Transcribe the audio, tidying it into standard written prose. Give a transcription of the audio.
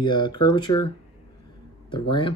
The curvature, the ramp.